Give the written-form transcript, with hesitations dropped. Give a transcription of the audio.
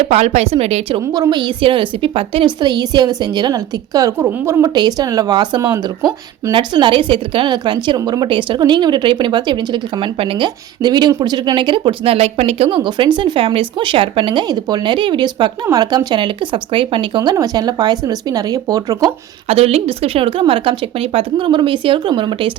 பால் பாயசம் ready ஆயிடுச்சு. ரொம்ப ரொம்ப ஈஸியான ரெசிபி. 10 நிமிஷத்தில் ஈஸியாக வந்து செஞ்சிடலாம். நல்லா திக்காக இருக்கும். ரொம்ப ரொம்ப டேஸ்ட்டாக நல்லா வாசமாக வந்துருக்கும். நட்ஸ் நிறைய சேர்த்துருக்கேன். நல்லா க்ரன்ச்சி ரொம்ப ரொம்ப டேஸ்ட்டாக இருக்கும். நீங்கள் வீடியோ ட்ரை பண்ணி பார்த்து எப்படின்னு சொல்லி கமெண்ட் பண்ணுங்கள். இந்த வீடியோ பிடிச்சிருக்குன்னு நினைக்கிறேன். பிடிச்சிருந்தா லைக் பண்ணிக்கோங்க. உங்கள் ஃப்ரெண்ட்ஸ் அண்ட் ஃபேமிலிஸ்க்கும் ஷேர் பண்ணுங்கள். இது போல் நிறைய வீடியோஸ் பார்க்கணும் மறக்காம சேனலுக்கு சப்ஸ்கிரைப் பண்ணிக்கோங்க. நம்ம சேனலில் பாயசம் ரெசிபி நிறைய போட்டிருக்கோம். அதோட லிங்க் டிஸ்கிரிப்ஷன் கொடுக்குற, மறக்காம செக் பண்ணி பார்த்துக்கோங்க. ரொம்ப ரொம்ப ஈஸியாக இருக்கும். ரொம்ப ரொம்ப டேஸ்ட்டாக.